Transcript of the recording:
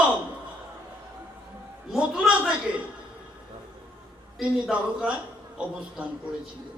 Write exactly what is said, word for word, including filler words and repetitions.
মথুরা থেকে তিনি দ্বারকায় অবস্থান করেছিলেন।